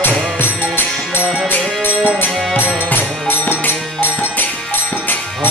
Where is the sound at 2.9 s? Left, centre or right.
Left.